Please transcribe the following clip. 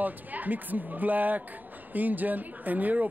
Mix black, Indian and Europe.